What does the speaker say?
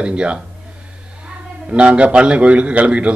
நாங்கள் பழனி கோயிலுக்கு கிளம்பிக்கிட்டு.